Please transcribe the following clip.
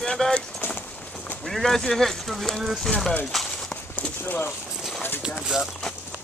Sandbags. When you guys get hit, just go to the end of the sandbag. And chill out. Have your guns up.